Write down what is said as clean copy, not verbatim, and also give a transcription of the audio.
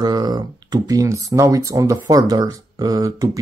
two pins. Now it's on the further two